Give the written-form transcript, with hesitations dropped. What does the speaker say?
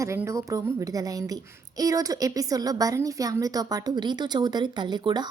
రెండవ ప్రోమో విడుదలైంది. ఈరోజు ఎపిసోడ్లో భరణి ఫ్యామిలీతో పాటు రీతు చౌదరి తల్లి కూడా.